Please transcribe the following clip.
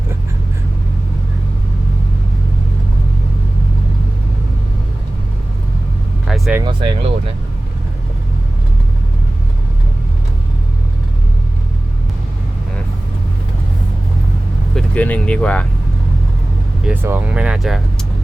ใครแซงก็แซงโลดนะ ขึ้นเกียร์หนึ่งดีกว่า เกียร์สองไม่น่าจะ